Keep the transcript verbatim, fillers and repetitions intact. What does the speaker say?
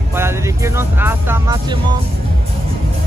Para dirigirnos hasta Máximo.